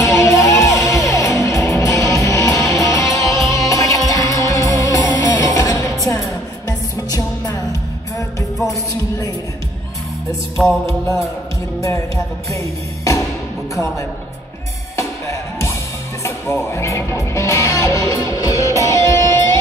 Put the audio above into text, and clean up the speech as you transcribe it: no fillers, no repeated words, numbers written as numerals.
Time, mess with your mind. Hurt before it's too late. Let's fall in love, get married, have a baby. We'll call him this a boy.